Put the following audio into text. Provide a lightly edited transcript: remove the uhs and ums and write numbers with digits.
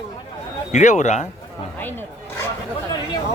ಇದೇ ಊರಾ?